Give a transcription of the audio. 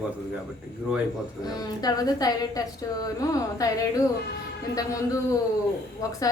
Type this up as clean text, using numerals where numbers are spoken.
పోతుంది కాబట్టి, గ్రో అయిపోతుంది కాబట్టి. తర్వాత థైరాయిడ్ టెస్ట్ ఏమో, థైరాయిడ్ ఇంతకుముందు ఒకసారి.